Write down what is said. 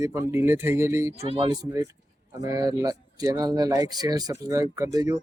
પણ ડિલે થઈ ગયેલી 44 મિનિટ. અને ચેનલને like, share, subscribe કરી દેજો.